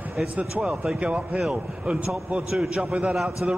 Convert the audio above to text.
It's the 12th. They go uphill. And Temps Pour Tout jumping that out to the